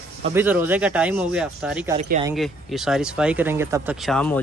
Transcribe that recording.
अभी तो रोज़े का टाइम हो गया, अफ्तारी करके आएंगे, ये सारी सफाई करेंगे, तब तक शाम हो।